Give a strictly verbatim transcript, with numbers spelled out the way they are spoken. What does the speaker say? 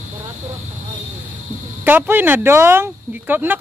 Kapoy na dong. Gikap na.